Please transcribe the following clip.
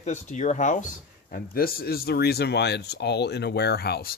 This to your house, and this is the reason why it's all in a warehouse.